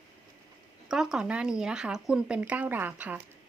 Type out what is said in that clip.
ก็ก่อนหน้านี้นะคะ คุณเป็น9ดาบค่ะ